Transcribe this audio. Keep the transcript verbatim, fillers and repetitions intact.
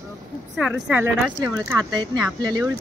खूप सारं सॅलड असल्यामुळे खाता येत नाही आपल्याला एवढी.